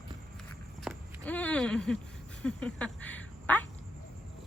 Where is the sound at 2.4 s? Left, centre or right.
Centre.